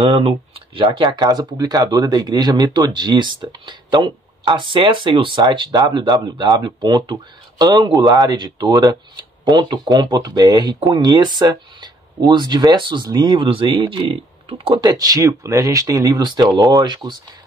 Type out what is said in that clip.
Ano, já que é a casa publicadora da Igreja Metodista. Então, acesse aí o site www.angulareditora.com.br, conheça os diversos livros aí de tudo quanto é tipo, né? A gente tem livros teológicos,